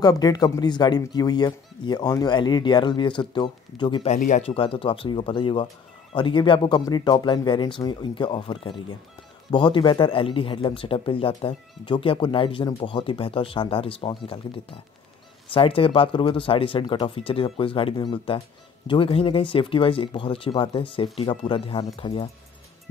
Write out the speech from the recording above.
का update company इस गाड़ी में की हुई है। ये all new LED DRL भी देख सकते हो, जो कि पहले ही आ चुका था, तो आप सभी को पता ही होगा। और ये भी आपको company top line variants में इनके ऑफर कर रही है। बहुत ही बेहतर LED headlamp setup मिल जाता है, जो कि आपको नाइट विजन में बहुत ही बेहतर और शानदार रिस्पॉन्स निकाल के देता है। साइड से अगर बात करोगे तो side stand cut off feature आपको इस गाड़ी में मिलता है, जो कि कहीं ना कहीं सेफ्टी वाइज एक बहुत अच्छी बात है। सेफ्टी का पूरा ध्यान रखा गया।